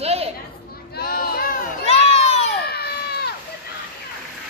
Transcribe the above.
Say it. No!